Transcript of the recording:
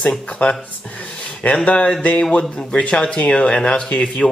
In class. And they would reach out to you and ask you if you